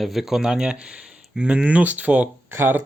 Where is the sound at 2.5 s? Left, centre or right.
Right.